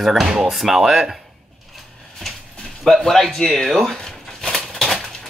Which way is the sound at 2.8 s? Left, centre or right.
Centre.